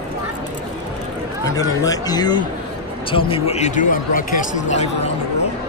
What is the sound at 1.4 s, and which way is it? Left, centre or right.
Speech, centre.